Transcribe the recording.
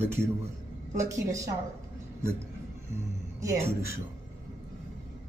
Lakita what? Lakita Sharp. Yeah. Lakita Sharp.